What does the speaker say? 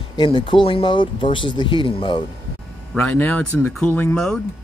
In the cooling mode versus the heating mode. Right now it's in the cooling mode.